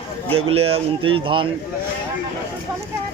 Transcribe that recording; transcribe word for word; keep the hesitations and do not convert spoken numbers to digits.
যেগুলো উনত্রিশ ধান।